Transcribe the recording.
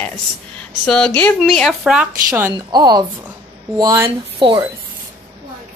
Yes. So, give me a fraction of 1/4.